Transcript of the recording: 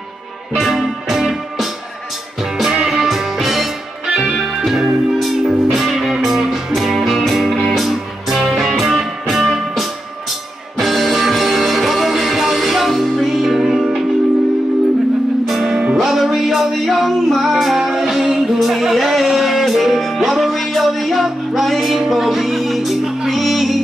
Robbery of your freedom, robbery of your mind, yeah. Robbery of your right for being free.